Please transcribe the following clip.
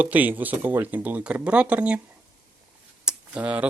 Дроти високовольтні були карбюраторні.